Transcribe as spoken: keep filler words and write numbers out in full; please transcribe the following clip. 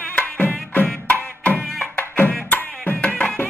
(no speech)